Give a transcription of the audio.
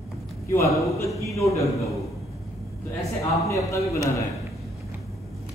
क्यों आता है? उनका की नोट है उनका वो। तो ऐसे आपने अपना भी बनाना है।